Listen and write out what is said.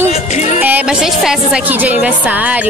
Bastante festas aqui de aniversário.